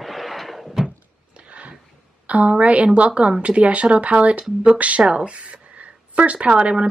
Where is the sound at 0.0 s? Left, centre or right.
Centre.